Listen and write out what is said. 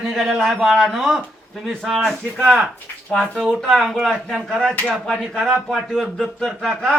निघालेला आहे बाळानो. तुम्ही शाळा शिका, पहाटे उठा, आंघोळ स्नान करा, चहा पाणी करा, पाठीवर दप्तर टाका.